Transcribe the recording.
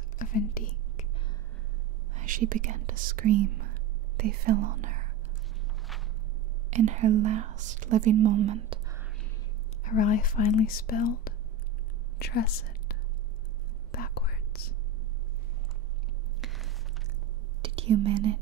Of Antique. As she began to scream, they fell on her. In her last living moment, her eye finally spelled Tresset backwards. Did you manage?